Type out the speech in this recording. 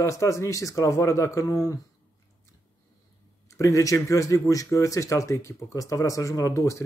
Dar stați liniștiți că la vară, dacă nu prinde Champions League-ul, își găsește altă echipă, că ăsta vrea să ajungă la 200.